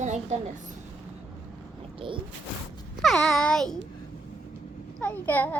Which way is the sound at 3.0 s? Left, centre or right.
Centre.